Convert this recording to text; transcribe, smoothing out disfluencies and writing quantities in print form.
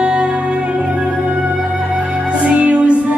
Dịu.